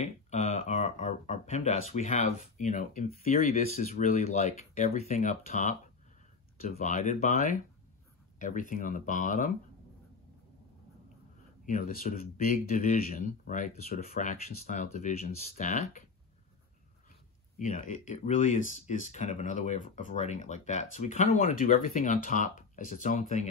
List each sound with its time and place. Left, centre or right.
0.0 s speech: left
11.6 s speech: left
17.6 s speech: left